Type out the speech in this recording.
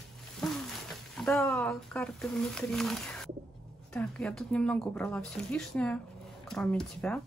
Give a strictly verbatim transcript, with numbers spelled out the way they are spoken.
Да, карты внутри. Так, я тут немного убрала все лишнее, кроме тебя.